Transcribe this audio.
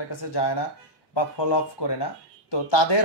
কাছে যায় না বা ফলো আপ করে না, তো তাদের।